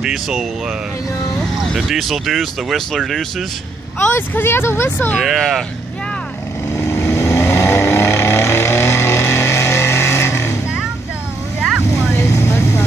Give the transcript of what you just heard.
Diesel, I know. The Diesel Deuce, the Whistler Deuces. Oh, it's because he has a whistle. Yeah. Yeah. Loud though, that one.